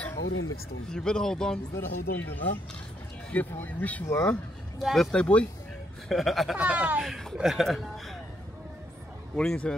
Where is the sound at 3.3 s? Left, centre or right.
Left.